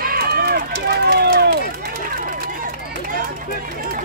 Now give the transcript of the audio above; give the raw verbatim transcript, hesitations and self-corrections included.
Let's go!